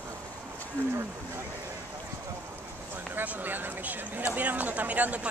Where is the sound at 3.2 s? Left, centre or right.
Right.